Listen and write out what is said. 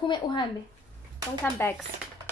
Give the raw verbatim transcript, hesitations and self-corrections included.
Uhambe. Don't come back.